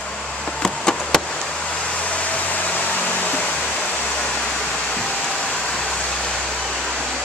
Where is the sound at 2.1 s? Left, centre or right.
Left.